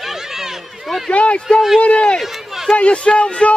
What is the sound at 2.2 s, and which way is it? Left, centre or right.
Run, centre.